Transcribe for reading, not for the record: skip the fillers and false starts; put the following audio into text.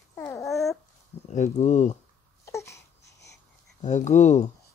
아이고, 아이고.